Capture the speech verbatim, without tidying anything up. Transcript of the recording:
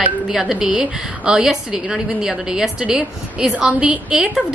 Like the other day, uh, yesterday, not even the other day, yesterday is on the eighth of